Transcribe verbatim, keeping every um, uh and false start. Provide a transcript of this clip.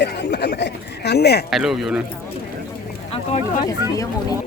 หันแม่ ถ่ายรูปอยู่นะ เอาก่อนก่อน